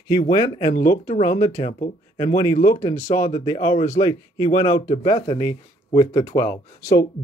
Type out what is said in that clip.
He went and looked around the temple, and when he looked and saw that the hour was late, he went out to Bethany with the 12. So